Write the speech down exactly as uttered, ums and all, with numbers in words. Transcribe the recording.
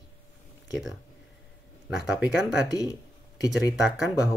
Gitu. Nah, tapi kan tadi diceritakan bahwa